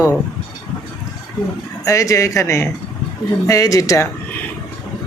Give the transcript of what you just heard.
এই যে এখানে, এই যেটা।